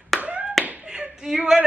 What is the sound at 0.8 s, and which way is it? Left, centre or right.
Clapping, centre.